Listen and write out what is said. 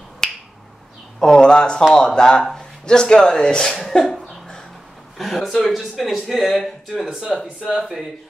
Oh, that's hard, that. Just go like this. So we've just finished here doing the surfy surfy.